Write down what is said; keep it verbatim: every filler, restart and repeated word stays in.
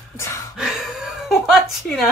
Watching.